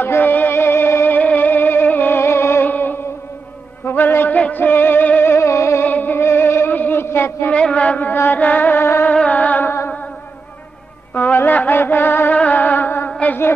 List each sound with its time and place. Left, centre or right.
0.0 s music: left
1.0 s music: left
2.6 s music: left
3.8 s a sound: left
4.4 s music: left
5.3 s music: left
5.9 s music: left
6.2 s music: left
7.5 s a sound: left
8.1 s music: left
9.1 s music: left
11.1 s music: left
12.4 s music: left